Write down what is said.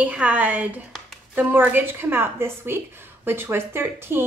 We had the mortgage come out this week, which was